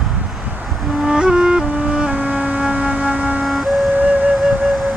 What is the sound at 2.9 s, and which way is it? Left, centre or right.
Siren, right.